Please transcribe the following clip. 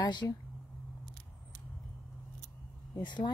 You. It's like.